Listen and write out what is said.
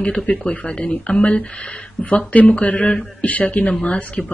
तो फिर कोई फ़ायदा नहीं। अमल वक्त मुकर्रर ईशा की नमाज के।